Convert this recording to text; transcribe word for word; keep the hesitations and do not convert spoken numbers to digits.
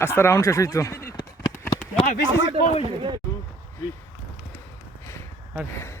আস্তা রাউন্ড শেষ হইতো। আর।